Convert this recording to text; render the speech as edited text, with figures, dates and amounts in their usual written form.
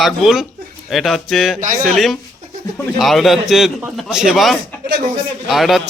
আকবুল, এটা হচ্ছে সেলিম, আর এটা হচ্ছে সেবা, আর এটা হচ্ছে।